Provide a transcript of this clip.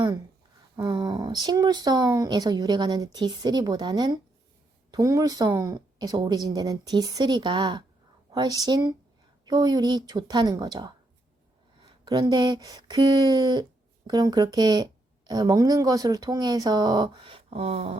식물성에서 유래가는 D3보다는 동물성에서 origin되는 D3가 훨씬 효율이 좋다는 거죠. 그런데 그럼 그렇게 먹는 것을 통해서